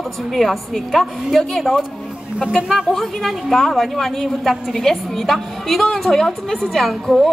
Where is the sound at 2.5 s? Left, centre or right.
Centre.